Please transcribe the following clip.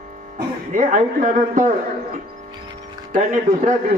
हे ऐकल्यानंतर त्यांनी दुसऱ्या दिवशी.